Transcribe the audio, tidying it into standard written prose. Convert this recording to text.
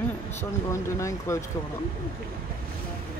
Sun going down and clouds coming up.